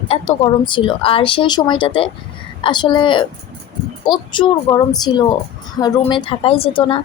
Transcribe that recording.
এত গরম ছিল। আর সেই সময়টাতে আসলে প্রচুর গরম ছিল, রুমে থাকাই যেত না।